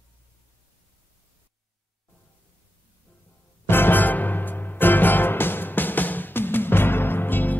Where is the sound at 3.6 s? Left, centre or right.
Left.